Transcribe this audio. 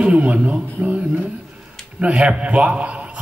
Nhưng mà nó hẹp quá.